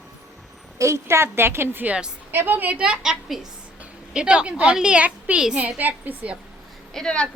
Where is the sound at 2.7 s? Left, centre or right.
Centre.